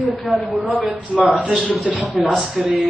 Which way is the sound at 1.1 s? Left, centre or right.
Right.